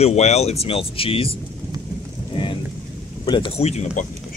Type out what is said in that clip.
Well, it smells cheese. And, блять, охуительно пахнет вообще.